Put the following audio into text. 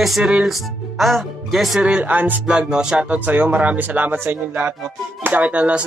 Jessiril Ans Vlog, no? Shoutout sa'yo. Maraming salamat sa inyong lahat, no? Kita-kita na lang sa